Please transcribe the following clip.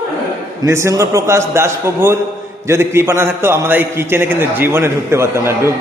নৃসিংহ প্রকাশ দাস প্রভুর যদি কৃপা না থাকতো আমরা এই কিচেনে কিন্তু জীবনে ঢুকতে পারতাম না।